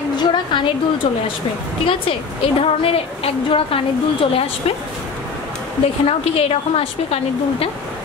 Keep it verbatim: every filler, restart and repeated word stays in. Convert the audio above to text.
এক জোড়া কানের দুল চলে আসবে, ঠিক আছে? এই ধরনের এক জোড়া কানের দুল চলে আসবে, দেখে নাও, ঠিক এইরকম আসবে কানের দুলটা।